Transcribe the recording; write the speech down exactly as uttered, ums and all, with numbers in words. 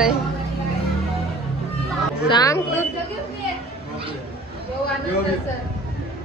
सांग.